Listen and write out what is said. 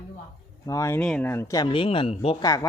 น้อยนี่นั่นแก้มลิงนั่นบกกาก